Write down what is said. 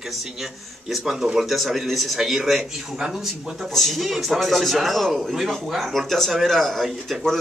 Que es Ciña, y es cuando volteas a ver y le dices: Aguirre. Y jugando un 50% porque estaba lesionado, no iba a jugar. Volteas a ver, ¿te acuerdas?